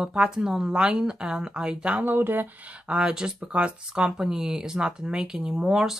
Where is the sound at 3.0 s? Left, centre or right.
Centre.